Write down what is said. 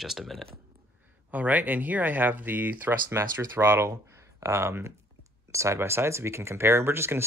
Just a minute. All right, and here I have the Thrustmaster throttle side by side so we can compare. And we're just going to